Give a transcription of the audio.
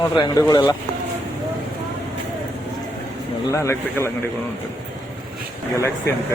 ನೋಡ್ರಿ ಅಂಗಡಿಗಳೆಲ್ಲ, ಎಲ್ಲ ಎಲೆಕ್ಟ್ರಿಕಲ್ ಅಂಗಡಿಗಳು ನೋಡ್ರಿ. ಗ್ಯಾಲಕ್ಸಿ ಅಂತ.